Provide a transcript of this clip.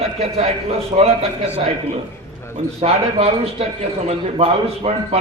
टक्क्याचं ऐकलं, 16 टक्क्याचं ऐकलं, पण 22.5 टक्क्याचं म्हणजे 22.